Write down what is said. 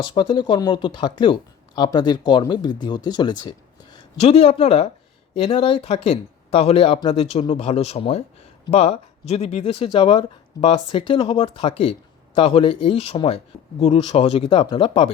হাসপাতালে কর্মরত থাকলেও আপনাদের কর্মে বৃদ্ধি হতে চলেছে। যদি আপনারা এনআরআই থাকেন তাহলে আপনাদের জন্য ভালো সময়, বা যদি বিদেশে যাওয়ার বা সেটেল হওয়ার থাকে তাহলে এই সময় গুরুর সহযোগিতা আপনারা পাবেন।